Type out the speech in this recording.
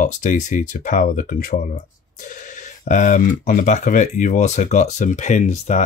Volts DC to power the controller. On the back of it, you've also got some pins that